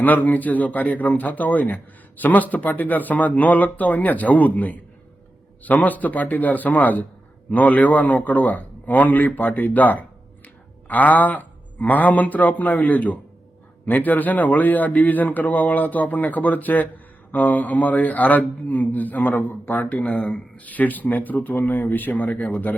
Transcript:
Banner નીચે જો કાર્યક્રમ થતા હોય ને, સમસ્ત પાટીદાર સમાજ ન લગતા હોય ત્યાં જવું જ નહીં. સમસ્ત પાટીદાર સમાજ, નો લેવા નો કડવા, ઓનલી પાટીદાર, આ મહામંત્ર અપનાવી લેજો. નહીતર છે ને વળી આ ડિવિઝન કરવાવાળા તો આપણને ખબર જ છે. અમારા પાર્ટીના શીર્ષ નેતૃત્વને વિશે મારે કંઈ વધારે.